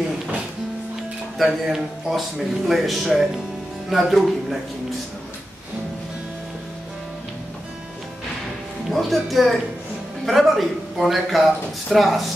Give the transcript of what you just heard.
Da njen osmeh pleše na drugim nekim usnama. Možda te prevari poneka strast.